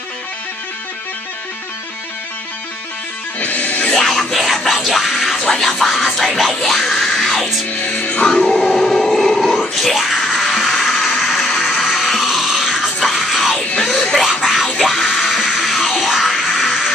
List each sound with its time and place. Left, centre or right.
3.3 s music: left
3.9 s music: centre
4.6 s music: centre
7.8 s music: left
8.2 s a sound: centre
14.4 s music: centre